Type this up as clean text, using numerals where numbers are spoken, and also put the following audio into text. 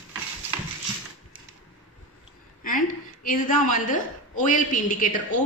And இதுதான் வந்து OLP indicator.